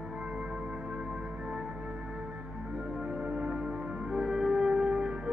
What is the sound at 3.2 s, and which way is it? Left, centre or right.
Music, centre.